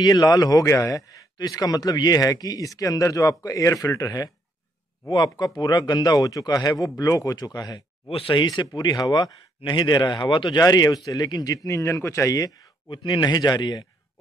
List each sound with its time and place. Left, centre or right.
0.0 s speech: left
0.7 s speech: left
5.1 s speech: left
8.4 s a man's voice: left
13.0 s speech: left